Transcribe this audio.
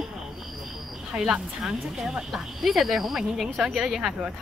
係啦，橙色嘅一位嗱，呢隻你好明顯影相記得影下佢個頭。